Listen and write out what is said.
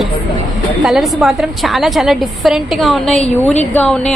Colours మాత్రం చాలా చాలా డిఫరెంట్ గా ఉన్నాయి, యూనిక్ గా ఉన్నాయి.